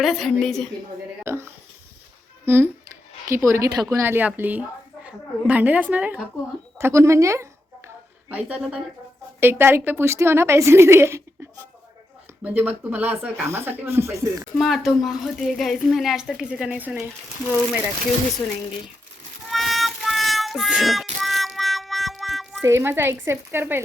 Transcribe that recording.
एवढ्या थंडीचे की पोरगी थकून आली आपली. भांडे घासणार आहे. थकून? थकून म्हणजे? पायी चालत आले. एक तारीख पे पूछती हो ना, पैसे नहीं दिए. म्हणजे मग तुम्हाला असं कामासाठी म्हणून पैसे देतो. माँ तो माँ होती है गाइस, मैंने आज तक किसी का नहीं सुने, वो मेरा क्यों ही सुनेंगी. सेमच एक्सेप्ट कर पहिले.